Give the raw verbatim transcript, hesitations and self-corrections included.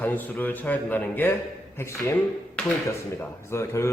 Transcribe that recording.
단수를 쳐야 된다는 게 핵심 포인트였습니다. 그래서 결.